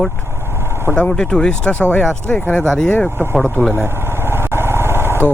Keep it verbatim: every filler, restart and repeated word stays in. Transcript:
মোটামুটি টুরিস্টরা সবাই আসলে এখানে দাঁড়িয়ে একটা ফটো তুলে নেয়। তো।